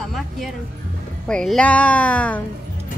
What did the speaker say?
Más quieren. Pues la.